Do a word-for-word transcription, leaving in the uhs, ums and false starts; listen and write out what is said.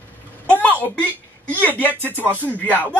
Woma obi yie deɛ tete w'asomdwie a.